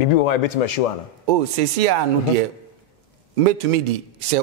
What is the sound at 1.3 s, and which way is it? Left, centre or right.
Speech, right.